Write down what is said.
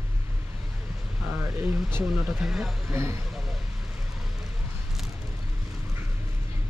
আর এই হচ্ছে ওড়নাটা থাকবে।